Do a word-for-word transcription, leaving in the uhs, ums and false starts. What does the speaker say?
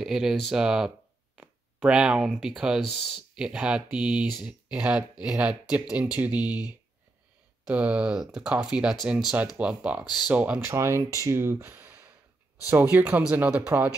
It is uh, brown because it had these it had it had dipped into the the the coffee that's inside the glove box. So I'm trying to so here comes another project.